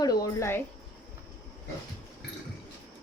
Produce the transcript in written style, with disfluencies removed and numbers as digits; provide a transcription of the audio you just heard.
खडू ओढलाय.